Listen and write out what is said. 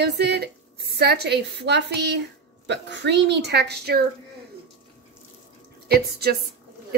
Gives it such a fluffy but creamy texture. It's